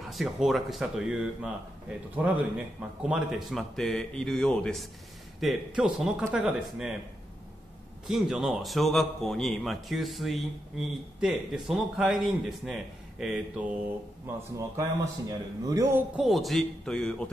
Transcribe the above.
橋が崩落したという、トラブルにね、巻き込まれてしまっているようです。で、今日その方がですね、近所の小学校に、給水に行って、でその帰りにですね、その和歌山市にある無量光寺というお